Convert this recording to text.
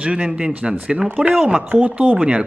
充電電池なんですけれども、これを後頭部にある。